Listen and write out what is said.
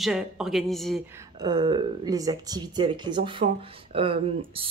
J'ai organisé les activités avec les enfants.